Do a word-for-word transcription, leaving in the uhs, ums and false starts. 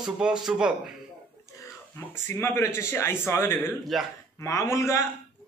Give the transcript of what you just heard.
Super super. Cinema పేరు వచ్చేసి I saw the devil. Yeah. మామూలుగా.